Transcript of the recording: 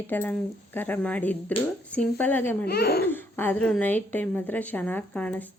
ಅಲಂಕಾರ ಮಾಡಿದ್ರು, ಸಿಂಪಲಾಗೆ ಮಾಡಿದ್ರು, ಆದರೂ ನೈಟ್ ಟೈಮ್ ಮಾತ್ರ ಚೆನ್ನಾಗಿ ಕಾಣಿಸ್ತು.